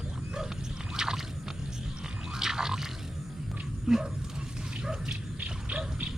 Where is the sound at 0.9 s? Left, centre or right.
Centre.